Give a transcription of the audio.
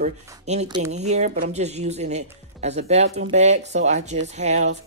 Anything in here, but I'm just using it as a bathroom bag. So I just have